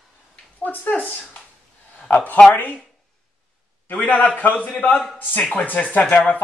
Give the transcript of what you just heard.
What's this? A party? Do we not have codes to debug? Sequences to verify?